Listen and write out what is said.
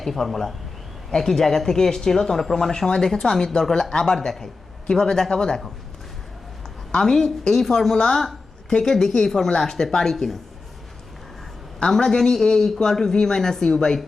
একই ফর্মুলা, একই জায়গা থেকে এসেছিল, তোমরা প্রমাণের সময় দেখেছো। আমি দরকার হলে আবার দেখাই। কিভাবে দেখাবো দেখো। আমি এই ফর্মুলা থেকে দেখি এই ফর্মুলা আসতে পারি কিনা। আমরা জানি a equal to v minus u by।